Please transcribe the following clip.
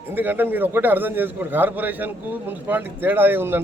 ఎందుకంటే మీరు ఒకటే అర్థం చేసుకోండి, కార్పొరేషన్కు మున్సిపాలిటీకి తేడా ఏముందంటే.